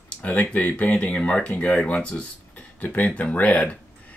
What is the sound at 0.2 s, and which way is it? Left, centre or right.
Speech, left.